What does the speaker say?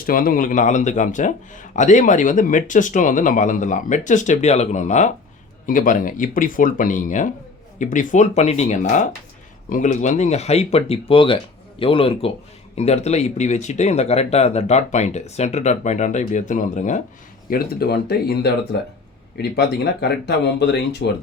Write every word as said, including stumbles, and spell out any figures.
வந்து உங்களுக்கு நான் அளந்து காமிச்சேன். அதே மாதிரி வந்து மெட்செஸ்ட்டும் வந்து நம்ம அளந்துடலாம். மெட்செஸ்ட் எப்படி அளக்கணும்னா, இங்கே பாருங்கள், இப்படி ஃபோல்ட் பண்ணிங்க. இப்படி ஃபோல்ட் பண்ணிட்டீங்கன்னா உங்களுக்கு வந்து இங்கே ஹை பட்டி போக எவ்வளோ இருக்கோ இந்த இடத்துல இப்படி வச்சுட்டு இந்த கரெக்டாக அந்த dot point, centre dot பாயிண்டாண்ட இப்படி எடுத்துன்னு வந்துருங்க. எடுத்துகிட்டு வந்துட்டு இந்த இடத்துல இப்படி பார்த்தீங்கன்னா கரெக்டாக ஒன்பதரை இன்ச் வருது.